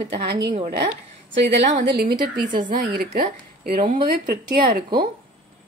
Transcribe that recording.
With ஹேங்கிங்கோட. So இதெல்லாம் வந்து limited pieces தான் இருக்குது. இது ரொம்பவே ப்ரிட்டியாக இருக்கும்.